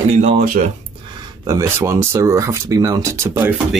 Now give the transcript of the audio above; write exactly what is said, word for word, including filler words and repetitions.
Larger than this one, so it will have to be mounted to both of